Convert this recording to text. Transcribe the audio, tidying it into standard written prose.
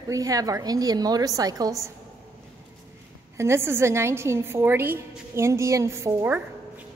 We have our Indian motorcycles. And this is a 1940 Indian 4.